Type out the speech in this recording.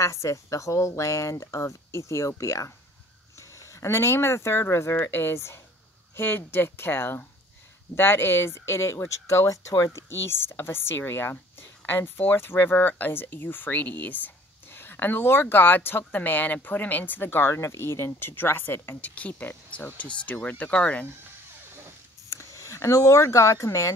Passeth the whole land of Ethiopia. And the name of the third river is Hiddekel, that is, it which goeth toward the east of Assyria. And fourth river is Euphrates. And the Lord God took the man and put him into the garden of Eden to dress it and to keep it, so to steward the garden. And the Lord God commanded